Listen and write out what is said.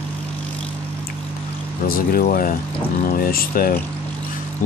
Разогревая. Но я считаю,